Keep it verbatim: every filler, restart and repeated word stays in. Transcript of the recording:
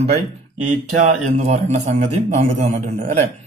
By ഈറ്റ എന്ന് പറയുന്ന സംഗതി നമുക്ക് തന്നിട്ടുണ്ട്, അല്ലെ?